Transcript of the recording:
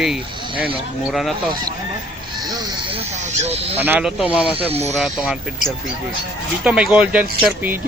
Ayan oh, mura na to. Panalo to, mama sir, mura na tong handfeed Sir PJ. Dito may golden Sir PJ.